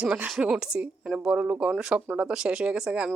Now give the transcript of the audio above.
মানে আমি উঠছি, মানে বড় লোক অন্য স্বপ্নটা তো শেষ হয়ে গেছে। আমি।